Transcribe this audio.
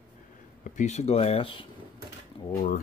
A piece of glass or